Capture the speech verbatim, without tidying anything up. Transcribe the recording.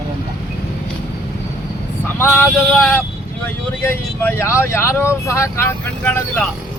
ಸಮಾಜದ ಇವ- ಇವರಿಗೆ ಈ ಮ- ಯಾವ ಯಾರೋ ಸಹ ಕಣ್ ಕಾಣೋದಿಲ್ಲ.